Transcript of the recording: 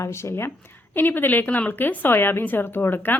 ആവശ്യമില്ല. ഇനിയിപ്പോൾ ഇതിലേക്ക് നമുക്ക് സോയാബീൻ ചേർത്ത് കൊടുക്കാം.